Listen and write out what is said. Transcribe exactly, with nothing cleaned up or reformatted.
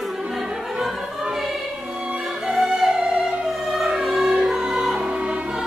Never another for me.